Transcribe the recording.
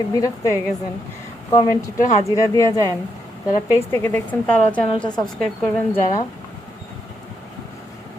বিরক্ত হয়ে গেছেন, কমেন্ট একটু হাজিরা দিয়ে যান। যারা পেজ থেকে দেখছেন তারাও চ্যানেলটা সাবস্ক্রাইব করবেন, যারা।